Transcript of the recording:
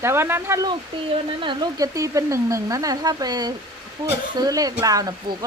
แต่วันนั้นถ้าลูกตีวันนั้นน่ะ ลูกจะตีเป็น11นั่นน่ะ ถ้าไปพูดซื้อเลขลาวน่ะปู่ก็